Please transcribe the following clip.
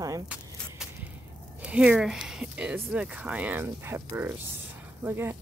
Time. Here is the cayenne peppers. Look at